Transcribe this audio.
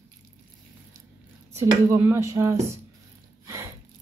Έτσι λίγο μασάς.